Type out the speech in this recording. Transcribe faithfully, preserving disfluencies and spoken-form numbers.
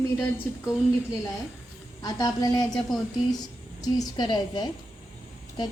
Mirror चिपकवून घेतलेला आहे. आता आपल्याला याच्या भोवती स्टिच करायचं आहे.